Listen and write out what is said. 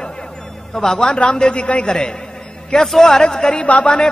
तो भगवान रामदेव जी कांई करे, के सो अरज करी बाबा ने।